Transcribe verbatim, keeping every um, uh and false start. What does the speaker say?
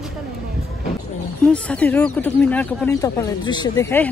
म साथीहरू, कुतुब मिनारको पनि तपाईँलाई दृश्य देखाएँ।